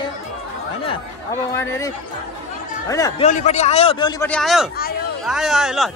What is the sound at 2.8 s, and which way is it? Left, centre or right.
A man's voice, centre.